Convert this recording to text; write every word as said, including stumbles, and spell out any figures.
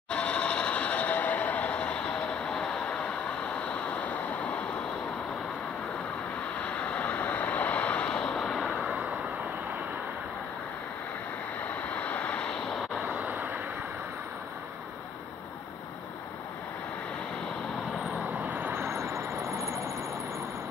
(no speech)